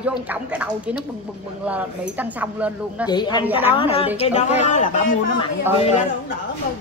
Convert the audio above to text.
Vô trọng cái đầu chị nó bừng bừng bừng là bị tăng xong lên luôn đó. Chị ăn cái đó đó, cái đó là bà mua nó mặn ghê lắm.